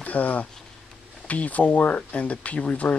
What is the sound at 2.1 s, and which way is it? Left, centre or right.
Speech, left.